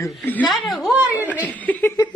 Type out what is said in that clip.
ഞാൻ who are you?